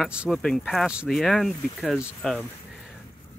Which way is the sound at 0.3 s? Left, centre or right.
Centre.